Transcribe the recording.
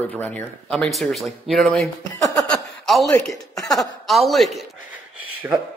Around here. I mean, seriously. You know what I mean? I'll lick it. I'll lick it. Shut.